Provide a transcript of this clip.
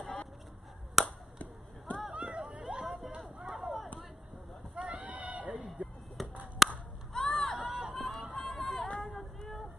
There you go.